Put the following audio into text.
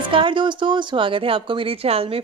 नमस्कार दोस्तों, स्वागत है आपको मेरे चैनल में।